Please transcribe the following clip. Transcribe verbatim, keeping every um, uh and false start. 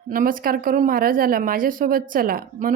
नमस्कार करून महाराजाला माझ्यासोबत चला म्हणून.